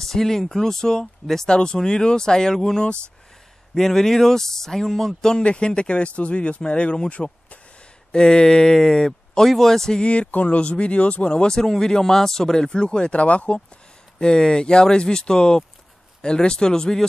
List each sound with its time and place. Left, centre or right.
0.0 s speech: centre
5.4 s speech: left
14.2 s speech: centre